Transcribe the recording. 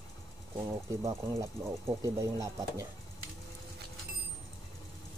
Kung okay ba, okay ba yung lapat niya.